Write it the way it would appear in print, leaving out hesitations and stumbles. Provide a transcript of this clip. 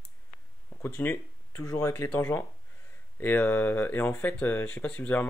On continue toujours avec les tangents. Et en fait, je sais pas si vous avez remarqué.